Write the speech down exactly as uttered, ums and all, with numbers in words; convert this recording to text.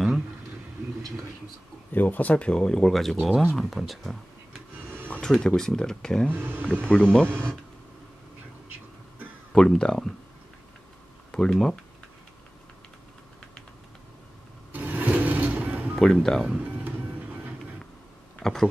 이 화살표 요걸 가지고 한번 제가 컨트롤이 되고 있습니다. 이렇게. 그리고 volume up, volume down, volume up, volume down. 앞으로.